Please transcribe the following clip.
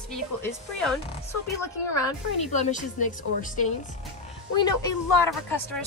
This vehicle is pre-owned, so we'll be looking around for any blemishes, nicks, or stains. We know a lot of our customers